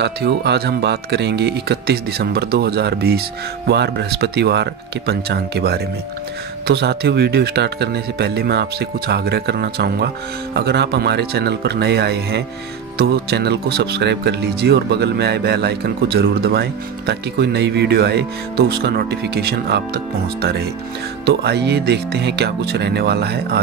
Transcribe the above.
साथियों, आज हम बात करेंगे 31 दिसंबर 2020 वार बृहस्पतिवार के पंचांग के बारे में। तो साथियों, वीडियो स्टार्ट करने से पहले मैं आपसे कुछ आग्रह करना चाहूँगा। अगर आप हमारे चैनल पर नए आए हैं तो चैनल को सब्सक्राइब कर लीजिए और बगल में आए बेल आइकन को ज़रूर दबाएं ताकि कोई नई वीडियो आए तो उसका नोटिफिकेशन आप तक पहुंचता रहे। तो आइए देखते हैं क्या कुछ रहने वाला है।